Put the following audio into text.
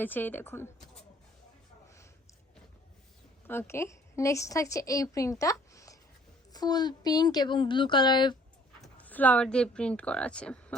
এই দেখুন। ওকে, নেক্সট থাকছে এই প্রিন্টটা, ফুল পিঙ্ক এবং ব্লু কালারের ফ্লাওয়ার দিয়ে প্রিন্ট করা আছে।